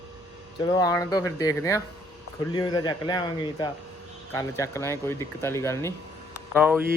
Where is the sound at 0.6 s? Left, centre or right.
Centre.